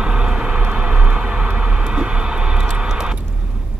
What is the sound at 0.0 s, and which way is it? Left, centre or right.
Vehicle, right.